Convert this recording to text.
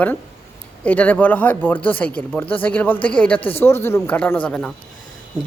পারেন। এটারে বলা হয় বর্ধ সাইকেল। বর্ধ সাইকেল বলতে কি, এটাতে জোর জুলুম খাটানো যাবে না।